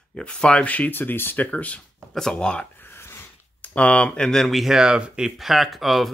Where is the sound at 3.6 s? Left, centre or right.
Left.